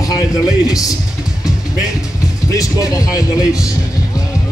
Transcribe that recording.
Behind the ladies. Men, please go behind the ladies.